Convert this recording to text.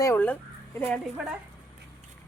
ഉള്ളു. പിന്നെ ഇവിടെ.